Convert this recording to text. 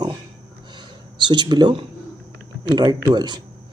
Now switch below and write 12.